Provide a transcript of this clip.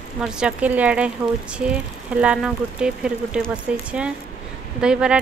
ମୋର୍ ଚକେଲ୍ ଇଆଡ଼େ ହଉଛେ, ହେଲାନ ଗୁଟେ, ଫେର୍ ଗୁଟେ ବସେଇଛେଁ। ଦହିବରା।